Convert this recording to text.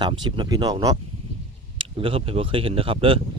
30 นะพี่น้องเนาะ เด้อครับ ไผบ่เคยเห็นนะครับเด้อ